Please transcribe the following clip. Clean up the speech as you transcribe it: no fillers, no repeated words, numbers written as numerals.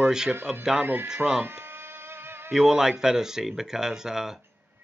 Worship of Donald Trump, you won't like Phetasy because.